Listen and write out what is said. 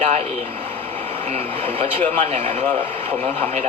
ได้เอง ผมก็เชื่อมั่นอย่างนั้นว่าแบบผมต้องทำให้ได้